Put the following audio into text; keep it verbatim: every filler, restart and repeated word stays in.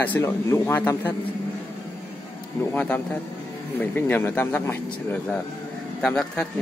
À, xin lỗi, nụ hoa tam thất. Nụ hoa tam thất. Mình cứ nhầm là tam giác mạch rồi là tam giác thất.